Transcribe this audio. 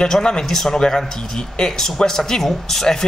Gli aggiornamenti sono garantiti e su questa TV è